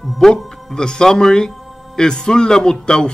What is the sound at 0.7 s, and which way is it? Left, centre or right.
Speech, centre.